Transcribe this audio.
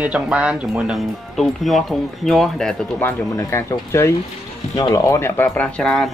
ចង់បានជាមួយនឹងទូភ្ញាស់ធុងភ្ញាស់ដែលទទួលបានជាមួយនឹងការជោគជ័យភ្ញាស់ល្អអ្នកប្រើប្រាស់ច្រើន។